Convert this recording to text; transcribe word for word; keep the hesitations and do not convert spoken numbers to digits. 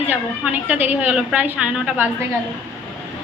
যাবো, অনেকটা দেরি হয়ে গেল, প্রায় সাড়ে নটা বাজতে গেল।